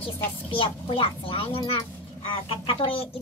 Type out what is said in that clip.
Чисто спекуляции, а именно, которые.